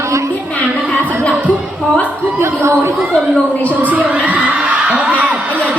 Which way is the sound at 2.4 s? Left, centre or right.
Right.